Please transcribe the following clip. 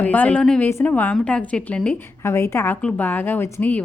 డబ్బాల్లోనే వేసిన వామిటాకు చెట్లు అండి. అవైతే ఆకులు బాగా వచ్చినాయి.